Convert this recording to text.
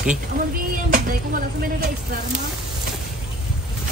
Amo di ang budlay kung wala sa may naga-istar mo.